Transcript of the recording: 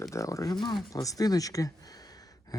Де оригінал, пластиночки.